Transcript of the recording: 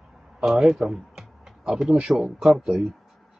А потом еще карта и.